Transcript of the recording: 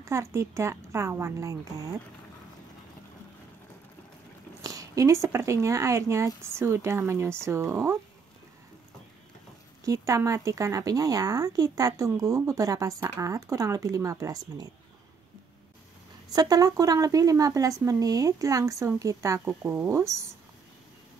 Agar tidak rawan lengket. Ini sepertinya airnya sudah menyusut. Kita matikan apinya ya. Kita tunggu beberapa saat, kurang lebih 15 menit. Setelah kurang lebih 15 menit, langsung kita kukus.